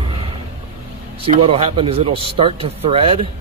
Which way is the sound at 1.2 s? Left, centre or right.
Right.